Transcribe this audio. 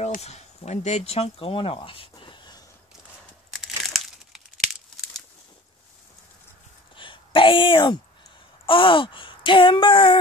One dead chunk going off. Bam! Oh, timber!